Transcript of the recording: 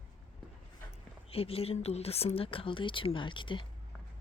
Evlerin duldasında kaldığı için belki de.